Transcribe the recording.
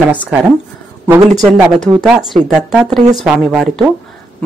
నమస్కారం. మొగిలిచెర్ల అవధూత శ్రీ దత్తాత్రేయ స్వామి వారితో.